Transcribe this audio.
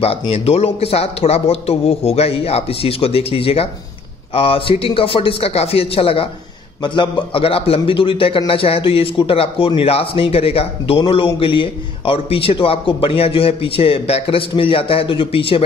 बात नहीं है। दो लोगों के साथ थोड़ा बहुत तो वो होगा ही, आप इस चीज़ को देख लीजिएगा। सीटिंग कंफर्ट इसका काफ़ी अच्छा लगा, मतलब अगर आप लंबी दूरी तय करना चाहें तो ये स्कूटर आपको निराश नहीं करेगा दोनों लोगों के लिए। और पीछे तो आपको बढ़िया जो है पीछे बैकरेस्ट मिल जाता है, तो जो पीछे।